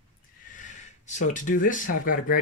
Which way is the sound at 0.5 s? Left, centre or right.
Centre.